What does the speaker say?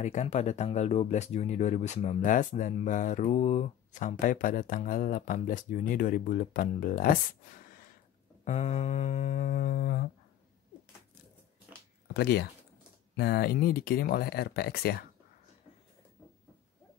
Pada tanggal 12 Juni 2019 dan baru sampai pada tanggal 18 Juni 2018. Apalagi ya? Nah, ini dikirim oleh RPX ya.